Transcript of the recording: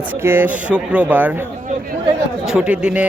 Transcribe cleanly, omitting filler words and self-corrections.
আজকে শুক্রবার, ছুটির দিনে।